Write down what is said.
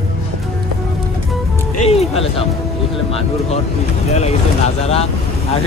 এইফালে চাওক, এইফালে মানুহৰ ঘৰ, কি ধুনীয়া লাগিছে নাজাৰা। আৰু।